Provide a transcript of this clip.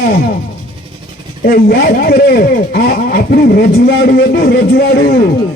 એ યાદ કરો, આ આપણું રજવાડું હતું, રજવાડું.